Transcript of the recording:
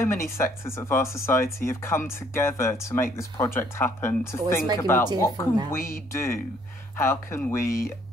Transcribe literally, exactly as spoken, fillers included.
Many sectors of our society have come together to make this project happen, to think Oh, it's making me about what can tearful now. We do? How can we